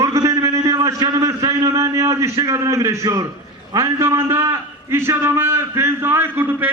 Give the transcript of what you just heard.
Korkuteli Belediye Başkanımız Sayın Ömer Niyazi İşlek adına güreşiyor. Aynı zamanda iş adamı Fevzi Aykurt'u.